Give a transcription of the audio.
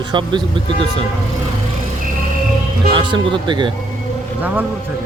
সব বিক্রি করছেন? আসছেন কোথা থেকে? জামালপুর থেকে।